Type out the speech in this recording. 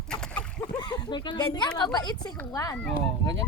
Ganyan kabait si Juan. Oh, ganyan.